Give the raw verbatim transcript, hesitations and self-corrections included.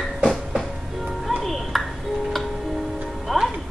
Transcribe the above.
Honey. Honey.